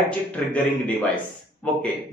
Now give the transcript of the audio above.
Edge triggering device. Okay.